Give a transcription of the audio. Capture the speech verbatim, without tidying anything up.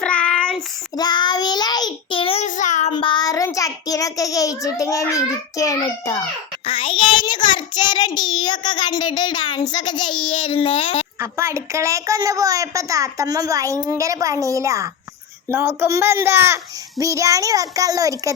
Friends, രാവിലെ ഇഡ്ഡലിയും സാമ്പാറും ചട്ടിനൊക്കെ കഴിച്ചിട്ട് ഇങ്ങനെ ഇരിക്കുകയാണ് കേട്ടോ. ആയി കഴിഞ്ഞ് കുറച്ചേരം ടി വി ഒക്കെ കണ്ടിട്ട് ഡാൻസ് ഒക്കെ ചെയ്യായിരുന്നു. അപ്പൊ അടുക്കളേക്കൊന്ന് പോയപ്പോ താത്തമ്മ ഭയങ്കര പണിയിലാ. നോക്കുമ്പോ എന്താ, ബിരിയാണി വെക്കാനുള്ള ഒരുക്ക.